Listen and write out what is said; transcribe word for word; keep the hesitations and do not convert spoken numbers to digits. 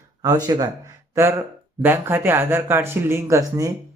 आवश्यक आहे. तर बँक खाते आधार कार्डशी लिंक असणे.